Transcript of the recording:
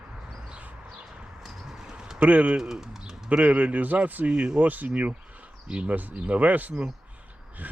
При реалізації осінню і на весну.